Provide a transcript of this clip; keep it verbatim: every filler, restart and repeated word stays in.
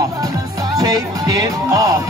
Take it off.